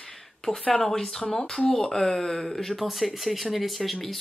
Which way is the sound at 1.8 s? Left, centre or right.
Centre.